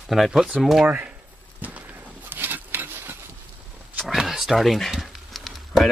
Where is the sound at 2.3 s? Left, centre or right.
Right.